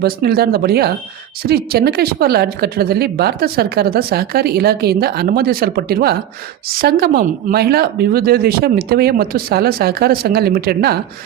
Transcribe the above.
Bus ನಿಲ್ದಾಣದ ಬಳಿಯ Shri Chennakeshava lodge ಕಟ್ಟಡದಲ್ಲಿ ಭಾರತ ಸರ್ಕಾರದ ಸಹಕಾರಿ ಇಲಾಖೆಯಿಂದ ಅನುಮೋದಿಸಲ್ಪಟ್ಟಿರುವ ಸಂಗಮಂ ಮಹಿಳಾ ವಿವಿಧೋದ್ದೇಶ ಮಿತವ್ಯಯ ಮತ್ತು ಸಾಲ ಸಹಕಾರ ಸಂಘ ಲಿಮಿಟೆಡ್ನ.